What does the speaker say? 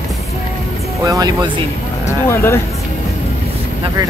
Ou é uma limusine? Tudo anda, né? Na verdade.